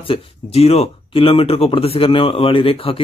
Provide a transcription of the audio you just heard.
0 kilometre को प्रदर्शित करने वाली रेखा।